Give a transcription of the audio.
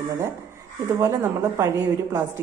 ഇതുപോലെ നമ്മൾ പഴയ ഒരു പ്ലാസ്റ്റിക്